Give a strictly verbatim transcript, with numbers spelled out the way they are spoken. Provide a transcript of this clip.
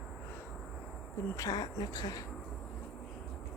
เป็นพระนะคะ